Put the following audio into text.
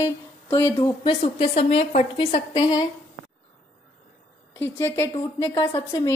तो ये धूप में सूखते समय फट भी सकते हैं। खींचे के टूटने का सबसे मेन।